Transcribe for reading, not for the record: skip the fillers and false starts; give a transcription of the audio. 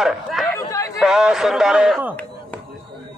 बहुत सुंदर।